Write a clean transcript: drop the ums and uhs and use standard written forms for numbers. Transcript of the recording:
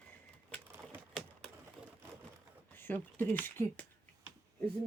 Щоб трішки.